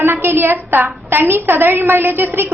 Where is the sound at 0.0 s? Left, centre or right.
Right.